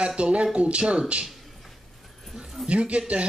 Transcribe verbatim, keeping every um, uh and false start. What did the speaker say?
At the local church, you get to